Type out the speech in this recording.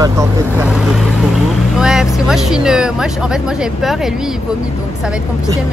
Va tenter de faire quelques trucs pour vous. Ouais, parce que moi je suis une. En fait, moi j'ai peur et lui il vomit, donc ça va être compliqué.